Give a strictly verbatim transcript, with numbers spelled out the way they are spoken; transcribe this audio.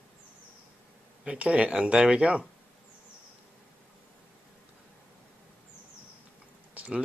Okay, and there we go. It's a